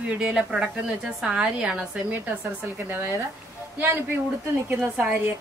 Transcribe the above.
വീഡിയോയിലെ പ്രൊഡക്റ്റ് എന്ന് വെച്ചാൽ സാരിയാണ്, സെമി ടെസർ സിൽക്കിന്റെ. അതായത് ഞാനിപ്പോ ഈ ഉടുത്ത് നിൽക്കുന്ന സാരി.